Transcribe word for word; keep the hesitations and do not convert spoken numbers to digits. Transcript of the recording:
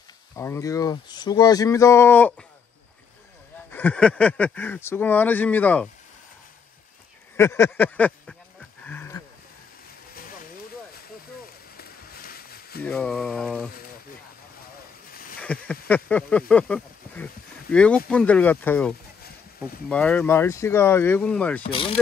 안개가 수고하십니다. 수고 많으십니다. 이야. 외국분들 같아요. 말, 말씨가 외국 말씨요. 근데.